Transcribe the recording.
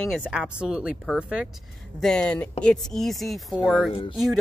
Is absolutely perfect, then it's easy for you to